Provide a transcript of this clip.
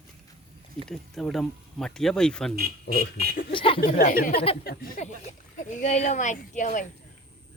ইটা কিতা বেটা মাটিয়া ভাইপার নি? ইগু অইলো মাটিয়া ভাইপার।